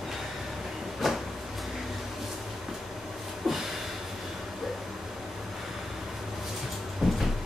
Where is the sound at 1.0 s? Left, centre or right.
Centre.